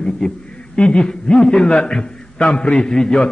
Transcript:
И действительно там произведет.